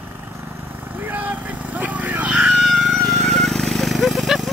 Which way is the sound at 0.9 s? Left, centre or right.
Right.